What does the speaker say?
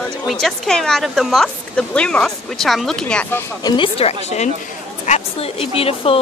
We just came out of the mosque, the Blue Mosque, which I'm looking at in this direction. It's absolutely beautiful.